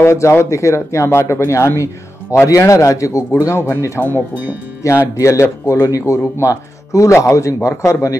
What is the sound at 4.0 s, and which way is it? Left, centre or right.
Speech, left.